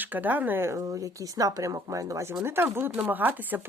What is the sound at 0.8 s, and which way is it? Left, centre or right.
Speech, right.